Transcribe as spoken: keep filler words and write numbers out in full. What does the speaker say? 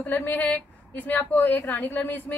Colour में है, इसमें आपको एक रानी कलर में इसमें।